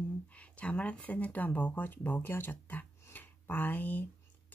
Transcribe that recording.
자, 아마란스는 또한 먹여졌다. By.